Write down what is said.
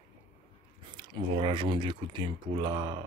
Vor ajunge cu timpul la